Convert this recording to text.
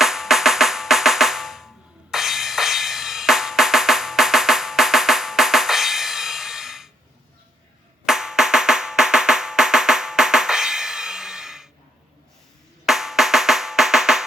(no speech)